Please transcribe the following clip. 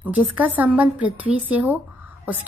जिसका संबंध पृथ्वी से हो उसके।